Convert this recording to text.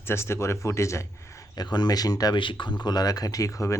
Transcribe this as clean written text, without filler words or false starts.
আস্তে আস্তে করে ফুটে যায়। এখন মেশিনটা বেশিক্ষণ খোলা রাখা ঠিক হবে।